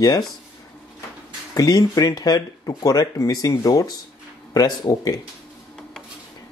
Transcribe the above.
Yes. Clean printhead to correct missing dots. Press OK.